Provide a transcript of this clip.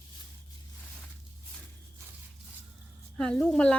หาลูกมะระ